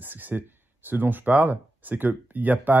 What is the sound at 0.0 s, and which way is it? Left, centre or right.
Speech, right.